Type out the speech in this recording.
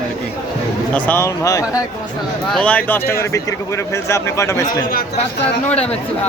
আর কি। আসসালাম ভাই, সবাই 10টা করে বিক্রি করে ফেলছে, আপনি কয়টা বেচলেন? বাচ্চা 9টা বেচছি।